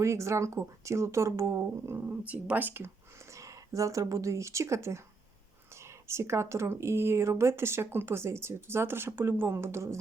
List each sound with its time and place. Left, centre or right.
0.0 s speech: right
2.0 s speech: right
3.3 s speech: right